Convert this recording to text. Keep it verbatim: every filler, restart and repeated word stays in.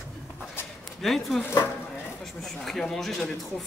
Bien et toi? Je me suis pris à manger, j'avais trop